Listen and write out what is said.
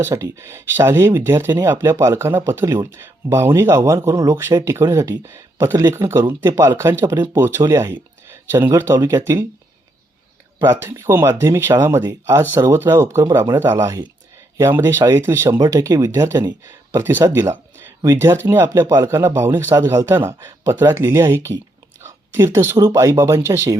साठी शालेय विद्यार्थ्यांनी आपल्या पालकांना पत्र लिहून भावनिक आव्हान करून लोकशाही टिकवण्यासाठी पत्रलेखन करून ते पालकांच्यापर्यंत पोहोचवले आहे. चंदगड तालुक्यातील प्राथमिक व माध्यमिक शाळांमध्ये आज सर्वत्र हा उपक्रम राबवण्यात आला आहे. यामध्ये शाळेतील 100% विद्यार्थ्यांनी प्रतिसाद दिला. विद्यार्थ्यांनी आपल्या पालकांना भावनिक साथ घालताना पत्रात लिहिले आहे की, तीर्थस्वरूप आईबाबांच्या सेवे.